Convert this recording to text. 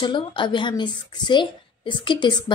चलो अभी हम इससे इसकी डिस्क।